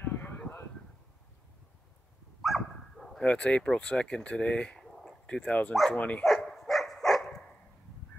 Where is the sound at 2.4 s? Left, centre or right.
Centre.